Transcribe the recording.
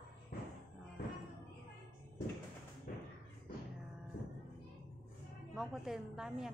Mong có tên ta miền.